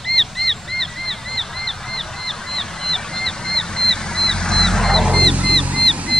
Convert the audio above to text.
(no speech)